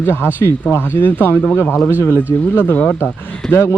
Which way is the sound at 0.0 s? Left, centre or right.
Left.